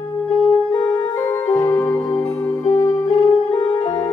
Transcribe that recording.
(no speech)